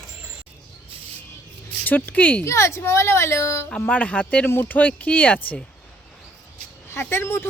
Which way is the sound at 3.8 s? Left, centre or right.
Centre.